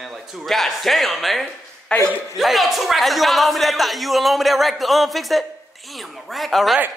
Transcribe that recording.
Like 2 racks. God damn, man. Hey, you know 2 racks. Hey, you alone me that? You alone me that rack to fix that? Damn, a rack. A rack.